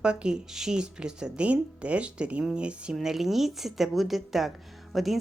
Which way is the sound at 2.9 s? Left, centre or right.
Centre.